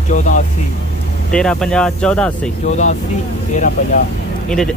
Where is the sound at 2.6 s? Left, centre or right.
Left.